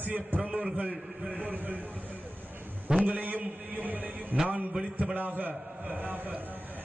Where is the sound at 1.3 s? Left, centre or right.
Right.